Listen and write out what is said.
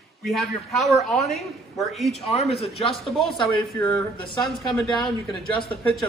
We have your power awning where each arm is adjustable, so if the sun's coming down, you can adjust the pitch of